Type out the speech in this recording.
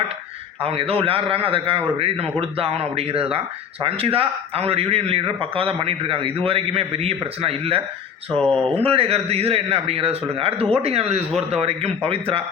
அவங்க ஏதோ விளையாடுறாங்க, அதற்கான ஒரு கிரெடிட் நம்ம கொடுத்து தான் ஆகணும் அப்படிங்கிறது தான். ஸோ அன்ஷிதா அவங்களோட யூனியன் லீடர் பக்காவாக தான் பண்ணிட்டு இருக்காங்க. இது வரைக்குமே பெரிய பிரச்சனை இல்லை. ஸோ உங்களுடைய கருத்து இதில் என்ன அப்படிங்கிறத சொல்லுங்கள். அடுத்து ஓட்டிங் அனாலிசிஸ் பொறுத்த வரைக்கும் பவித்ரா.